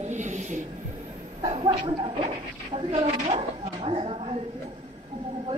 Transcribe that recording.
Tak buat pun tak apa. Tapi kalau buat, banyaklah pahala kita kumpul-kumpul.